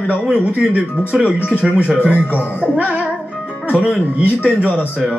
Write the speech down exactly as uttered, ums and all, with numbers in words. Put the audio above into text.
어머니 어떻게 근데 목소리가 이렇게 젊으셔요? 그러니까. 저는 이십 대인 줄 알았어요.